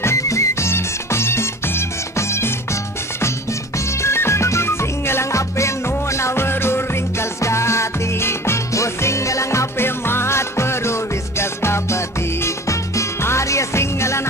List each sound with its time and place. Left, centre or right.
0.0 s music: left